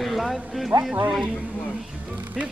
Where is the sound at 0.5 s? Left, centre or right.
Centre.